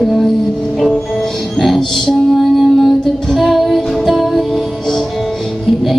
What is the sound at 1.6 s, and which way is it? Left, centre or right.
Music, centre.